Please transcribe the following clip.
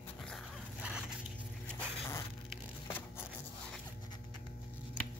(no speech)